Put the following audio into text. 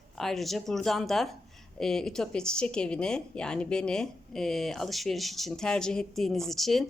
Ayrıca buradan da Ütopya Çiçek Evi'ni, yani beni alışveriş için tercih ettiğiniz için.